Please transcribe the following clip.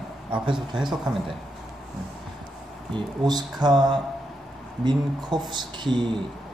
앞에서부터 해석하면 돼. 이 오스카 민코프스키.